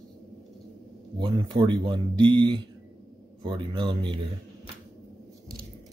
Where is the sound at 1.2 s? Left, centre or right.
Centre.